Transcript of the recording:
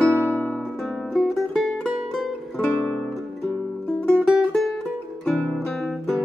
(no speech)